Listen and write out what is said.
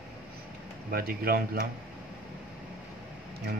Body ground lang. Yung